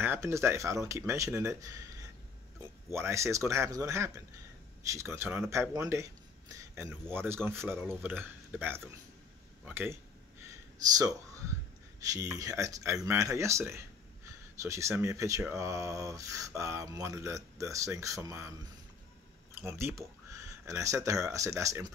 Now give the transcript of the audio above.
Happen is that if I don't keep mentioning it, what I say is going to happen is going to happen. She's going to turn on the pipe one day, and the water is going to flood all over the bathroom. Okay? So I reminded her yesterday. So she sent me a picture of one of the sinks from Home Depot. And I said to her, I said, that's